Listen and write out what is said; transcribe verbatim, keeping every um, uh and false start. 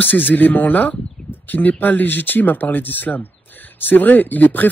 Ces éléments-là, qu'il n'est pas légitime à parler d'islam. C'est vrai, il est préférable.